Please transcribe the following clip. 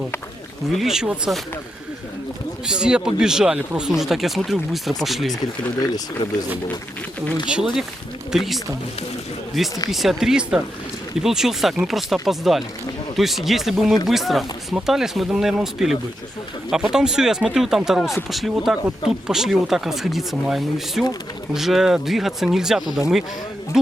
Увеличиваться. Все побежали, просто уже так, я смотрю, быстро пошли. Скільки людей десь приблизно було? Человек 300, может, 250-300. И получилось так, мы просто опоздали. То есть, если бы мы быстро смотались, мы, наверное, успели бы. А потом все, я смотрю, там торосы пошли вот так вот, тут пошли вот так расходиться майны, и все. Уже двигаться нельзя туда. Мы